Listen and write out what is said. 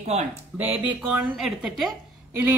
Baby corn എടുത്തിട്ട് ഇതിൽ.